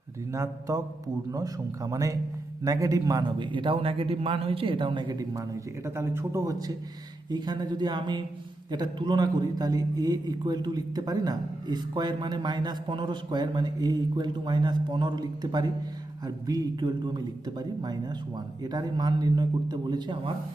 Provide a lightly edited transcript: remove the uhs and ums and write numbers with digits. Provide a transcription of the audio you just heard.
ঋণাত্মক পূর্ণ সংখ্যা মানে নেগেটিভ মান হবে। এটাও নেগেটিভ মান হয়েছে, এটাও নেগেটিভ মান হয়েছে, এটা তাহলে ছোট হচ্ছে। এইখানে যদি আমি এটা তুলনা করি, তাহলে এ ইকুয়াল টু লিখতে পারি না? এ স্কোয়ার মানে -15 স্কোয়ার, মানে এ ইকুয়াল টু -15 লিখতে পারি, আর B equal to আমি লিখতে পারি -1। এটারই মান নির্ণয় করতে বলেছে আমার।